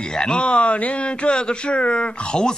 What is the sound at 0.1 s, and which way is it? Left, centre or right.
Speech, centre.